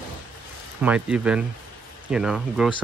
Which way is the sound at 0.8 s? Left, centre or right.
Centre.